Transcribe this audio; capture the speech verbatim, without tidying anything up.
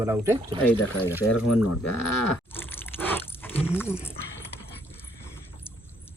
উঠে। এই দেখো, এই দেখো, এরকম নড়বে। আহ!